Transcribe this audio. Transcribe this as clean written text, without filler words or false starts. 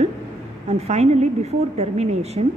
And finally, before termination,